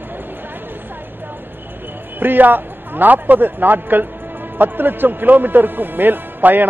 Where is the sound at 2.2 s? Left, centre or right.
Right.